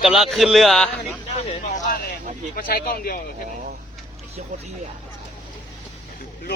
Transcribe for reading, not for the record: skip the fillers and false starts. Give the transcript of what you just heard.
กำลังขึ้นเรือ มาใช้กล้องเดียว ไอ้เหี้ยโคตรเท่อะ